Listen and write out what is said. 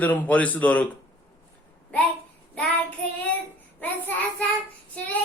Yıldırım Polisi Doruk. Bak daha kayın. Mesela sen şuraya.